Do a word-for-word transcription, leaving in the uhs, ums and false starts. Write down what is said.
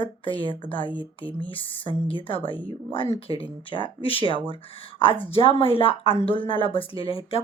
परत एकदा येते मी संगीताबाई वानखेडेंच्या विषयावर. आज ज्या महिला आंदोलनाला बसलेल्या आहेत त्या.